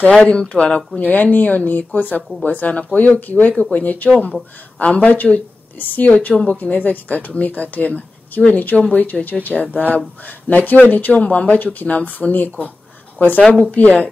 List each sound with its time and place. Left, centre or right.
0.2 s a woman's voice: left